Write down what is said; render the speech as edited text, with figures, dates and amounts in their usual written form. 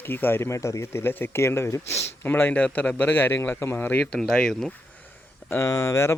കാര്യമായിട്ട് അറിയത്തില്ല, ചെക്ക് ചെയ്യേണ്ടി വരും. നമ്മളതിന്റെ അകത്ത് റബ്ബർ കാര്യങ്ങളൊക്കെ മാറിയിട്ടുണ്ടായിരുന്നു. വേറെ.